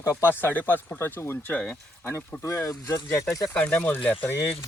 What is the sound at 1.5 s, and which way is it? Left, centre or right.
Speech, centre.